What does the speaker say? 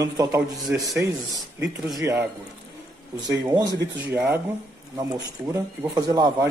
Um total de 16 litros de água. Usei 11 litros de água na mostura e vou fazer lavagem.